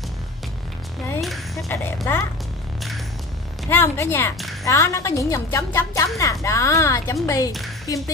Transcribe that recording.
Đấy, rất là đẹp đó. Thấy không cả nhà? Đó, nó có những dòng chấm chấm chấm nè. Đó, chấm bi, kim.